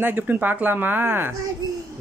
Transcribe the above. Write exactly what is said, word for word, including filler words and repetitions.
என்ன கிஃப்ட்னு பார்க்கலாமா?